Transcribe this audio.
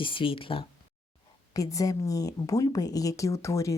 Світла. Підземні бульби, які утворюють